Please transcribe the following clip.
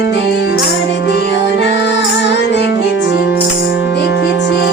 আর দিও না। দেখেছি দেখেছি।